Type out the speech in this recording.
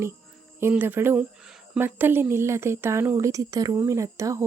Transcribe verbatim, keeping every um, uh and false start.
ಎಂದವಳು ಮತ್ತಲ್ಲಿ ನಿಲ್ಲದೆ ತಾನು ಉಳಿದಿದ್ದ ರೂಮಿನತ್ತ.